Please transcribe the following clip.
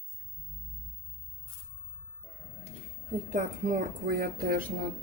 І так, моркву я теж.